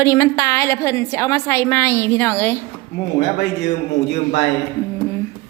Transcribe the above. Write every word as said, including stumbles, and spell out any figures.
ตัวนี้มันตายแล้วเพิ่นสิเอามาใส่ใหม่พี่น้องเอ้ย หมู่แล้วไปยืมหมู่ยืมไป อืม